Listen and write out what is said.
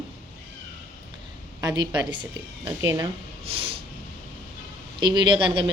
అది పరిస్థితి. ఓకేనా? ఈ వీడియో కనుక మీకు